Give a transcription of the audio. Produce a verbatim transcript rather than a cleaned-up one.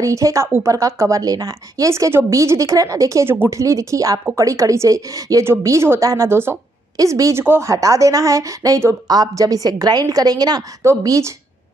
रीठे का ऊपर का कवर लेना है। ये इसके जो बीज दिख रहे हैं ना, देखिए जो गुठली दिखी आपको कड़ी कड़ी से, ये जो बीज होता है ना दोस्तों, इस बीज को हटा देना है, नहीं तो आप जब इसे ग्राइंड करेंगे ना तो बीज।